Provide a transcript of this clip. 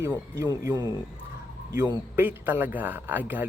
Yung faith talaga ay galing.